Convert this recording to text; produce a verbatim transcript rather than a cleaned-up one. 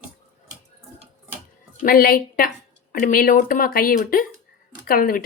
இந்த மாதிரி லைட்டாக அப்படி மேலோட்டமாக கையை விட்டு கலந்து விட்டு.